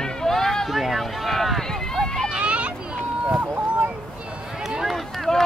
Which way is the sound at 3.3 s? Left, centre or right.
Right.